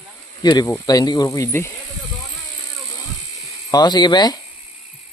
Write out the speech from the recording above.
Yuri po, tayo hindi ko pwede. Oh, sige be.